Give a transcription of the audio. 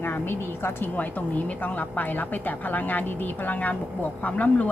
งานไม่ดีก็ทิ้งไว้ตรงนี้ไม่ต้องรับไป รับไปแต่พลังงานดีๆ พลังงานบวกๆความร่ำรวย